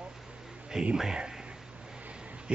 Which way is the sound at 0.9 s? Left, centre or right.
Centre.